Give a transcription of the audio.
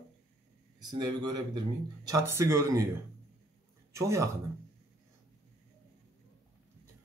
Sizin evi görebilir miyim? Çatısı görünüyor. Çok yakınım.